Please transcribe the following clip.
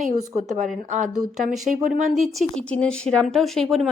Use করতে পারেন। আর দুধটা আমি সেই পরিমাণ দিচ্ছি, কি চিনির সিরামটাও সেই পরিমাণ।